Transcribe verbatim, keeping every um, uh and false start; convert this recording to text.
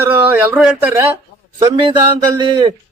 ಎಲ್ಲರೂ ಹೇಳ್ತಾರೆ ಸಂವಿಧಾನದಲ್ಲಿ.